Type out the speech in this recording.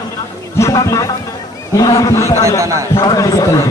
ᱪᱮᱛᱟᱱ ᱛᱮ ᱤᱱᱟᱹ ᱠᱟᱛᱮ ᱠᱷᱮᱞ।